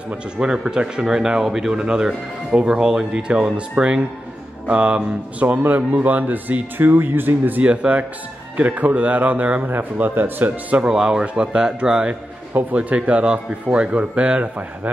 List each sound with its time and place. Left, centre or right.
0.4 s a man's voice: centre; by 7.6 s right
7.6 s speech: right
10.8 s a man's voice: centre